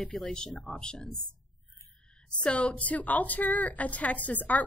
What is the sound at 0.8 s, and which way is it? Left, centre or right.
Speech, centre.